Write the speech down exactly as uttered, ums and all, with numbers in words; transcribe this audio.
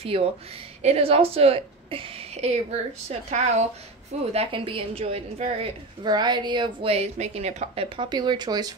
Fuel. It is also a versatile food that can be enjoyed in a variety of ways, making it a popular choice.